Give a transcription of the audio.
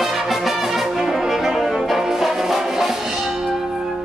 (no speech)